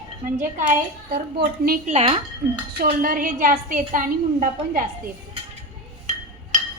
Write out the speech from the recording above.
म्हणजे काय, तर बोटनेकला शोल्डर हे जास्त येतं आणि मुंडा पण जास्त येतो.